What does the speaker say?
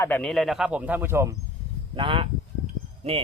แบบนี้เลยนะครับผมท่านผู้ชม นะฮะ นี่